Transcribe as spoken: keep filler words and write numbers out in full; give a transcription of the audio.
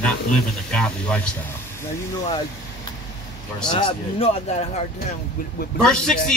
Not living a godly lifestyle. Now you know I, Verse sixty-eight. I you know I got a hard time with, with Verse sixty-eight.